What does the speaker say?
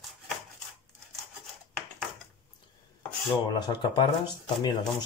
Luego las alcaparras también las vamos